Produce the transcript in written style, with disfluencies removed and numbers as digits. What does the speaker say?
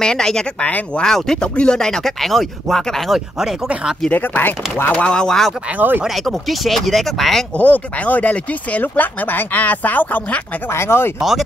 Đây nha các bạn. Wow, tiếp tục đi lên đây nào các bạn ơi. Wow các bạn ơi, ở đây có cái hộp gì đây các bạn? Wow wow wow wow các bạn ơi, ở đây có một chiếc xe gì đây các bạn? Ồ các bạn ơi, đây là chiếc xe lúc lắc nè các bạn, A60H nè các bạn ơi. Có cái.